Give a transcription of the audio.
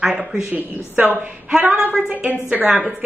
I appreciate you. So head on over to Instagram. It's